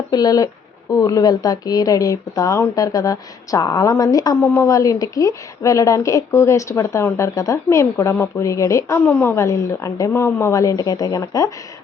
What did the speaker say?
పిల్లలు ఊర్లు వెళ్తాకి రెడీ అయిపోతూ ఉంటారు కదా. చాలామంది అమ్మమ్మ వాళ్ళ ఇంటికి వెళ్ళడానికి ఎక్కువగా ఇష్టపడుతూ ఉంటారు కదా. మేము కూడా మా పూరిగడి అమ్మమ్మ వాళ్ళ ఇల్లు అంటే మా అమ్మ వాళ్ళ ఇంటికి అయితే కనుక.